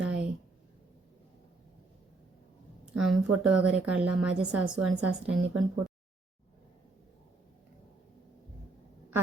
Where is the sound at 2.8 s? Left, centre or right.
Centre.